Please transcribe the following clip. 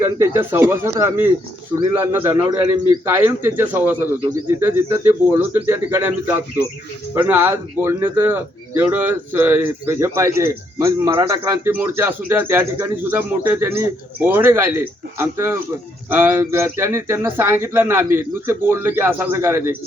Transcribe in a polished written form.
आणि त्यांच्या सहवासात आम्ही सुनील अण्णा धनावडे आणि मी कायम त्यांच्या सहवासात होतो की जिथं जिथं ते बोलवतील त्या ठिकाणी आम्ही जात होतो. पण आज बोलण्याचं जेवढं हे पाहिजे, म्हणजे मराठा क्रांती मोर्चा असू द्या, त्या ठिकाणी सुद्धा मोठे त्यांनी पोहडे गायले. आमचं त्यांनी त्यांना सांगितलं ना, आम्ही नुसते बोललं की असं असं करायचे.